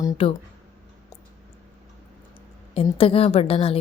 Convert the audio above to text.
ఉంటూ ఎంతగా బిడ్డ.